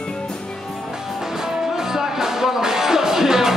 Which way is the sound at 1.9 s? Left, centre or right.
Centre.